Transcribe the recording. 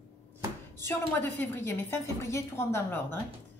Sur le mois de février, mais fin février, tout rentre dans l'ordre. Hein.